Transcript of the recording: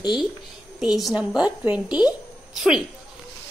8, page number 23.